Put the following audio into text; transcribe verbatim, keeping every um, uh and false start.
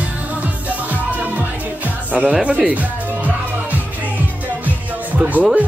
Ā, tev nepatīk? Tu guli?